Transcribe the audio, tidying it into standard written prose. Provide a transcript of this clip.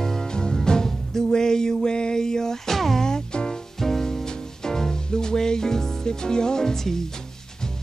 The way you wear your hat, the way you sip your tea.